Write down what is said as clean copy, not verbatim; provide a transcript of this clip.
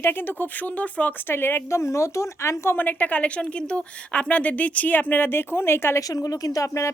এটা কিন্তু খুব সুন্দর ফ্রক স্টাইলের একদম নতুন আনকমন একটা কালেকশন কিন্তু আপনাদের দিচ্ছি। আপনারা দেখুন এই কালেকশনগুলো কিন্তু আপনারা।